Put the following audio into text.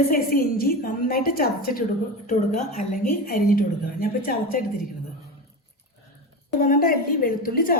Size ഇഞ്ചി നന്നായിട്ട് ചതച്ചിട്ട് ഇട്ട് കൊടുക്കുക, അല്ലെങ്കിൽ അരിഞ്ഞിട്ട് കൊടുക്കുക. ഞാൻ ഇപ്പോൾ ചതച്ചെടുത്തിരിക്കുന്നത്. 12 അല്ലി വെളുത്തുള്ളി.